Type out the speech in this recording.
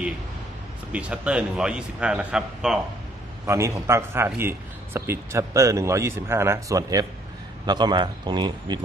Speed Shutter 125 นะครับ ก็ ตอนนี้ผมตั้งค่าที่ Speed Shutter 125 นะ ส่วน F แล้วก็มาตรงนี้